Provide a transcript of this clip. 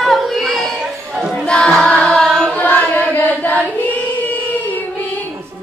Awit ng magagandang himig.